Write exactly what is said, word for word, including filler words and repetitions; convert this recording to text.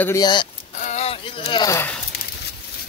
लकड़ियाँ हैं।